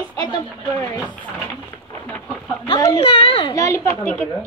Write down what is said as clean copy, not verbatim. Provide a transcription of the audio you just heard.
Ito first. Ako na! Lollipop ticket.